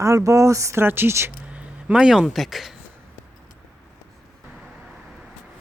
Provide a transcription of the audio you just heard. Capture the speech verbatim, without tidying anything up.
Albo stracić majątek.